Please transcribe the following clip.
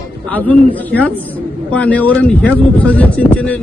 अजून ह्याच पाण्यावर आणि ह्याच उपसा जलसिंचन.